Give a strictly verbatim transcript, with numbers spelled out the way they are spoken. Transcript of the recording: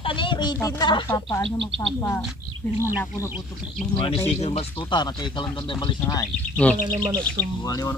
Tani, ready na. Magpapa, ano, magpapa. Pirma na ako ng utok. Wala ni sige mas tuta, nakikalandan din balis nga ay. Hmm. Wala naman ito. Wala ni.